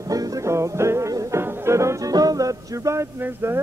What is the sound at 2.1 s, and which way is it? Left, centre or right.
Music, right.